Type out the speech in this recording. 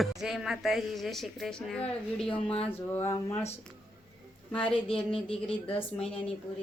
જય માતાજી, જય શ્રી કૃષ્ણ. વિડીયોમાં જોવા મળશે. મારી દેરની દીકરી 10 મહિનાની પૂરી.